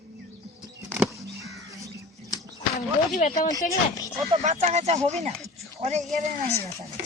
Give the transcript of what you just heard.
আর বৌদি বেটা মানে ও তো বাচ্চা কাচ্চা হবি না, ওরে এরে না বাচ্চা।